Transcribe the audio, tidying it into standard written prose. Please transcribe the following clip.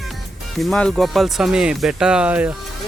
ಹಿಮಾಲ್ ಗೋಪಾಲ ಸ್ವಾಮಿ ಬೆಟ್ಟ.